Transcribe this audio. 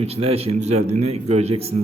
içinde her şeyin düzeldiğini göreceksiniz.